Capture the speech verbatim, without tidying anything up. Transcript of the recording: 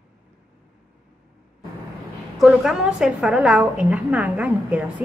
Colocamos el faralao en las mangas, nos queda así.